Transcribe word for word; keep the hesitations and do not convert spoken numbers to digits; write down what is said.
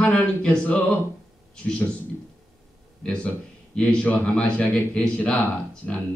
하나님께서 주셨습니다. 그래서 예슈아 하마시아의 계시라 지난.